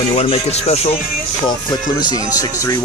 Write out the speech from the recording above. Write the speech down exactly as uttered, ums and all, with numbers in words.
When you want to make it special, call Click Limousine, six three one.